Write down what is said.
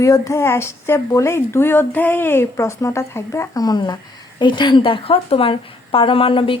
অধ্যায়ে আসছে বলেই দুই অধ্যায়ে এই প্রশ্নটা থাকবে এমন না। এটা দেখো, তোমার পারমাণবিক।